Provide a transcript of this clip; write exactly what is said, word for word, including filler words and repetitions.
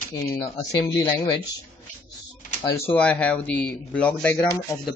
in assembly language. Also I have the block diagram of the